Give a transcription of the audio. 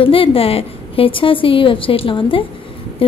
வந்து இந்த HRC வெப்சைட்டில் வந்து.